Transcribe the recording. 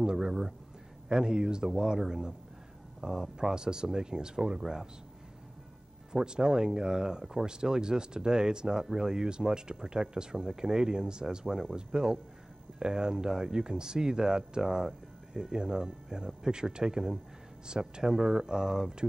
The river, and he used the water in the process of making his photographs. Fort Snelling, of course, still exists today. It's not really used much to protect us from the Canadians as when it was built. And you can see that in a picture taken in September of